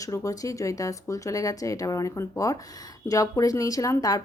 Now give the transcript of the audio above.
শুরু করছি। জয়িতা স্কুল চলে গেছে, এটা আবার অনেকক্ষণ পর জব করে নিয়েছিলাম। তারপর।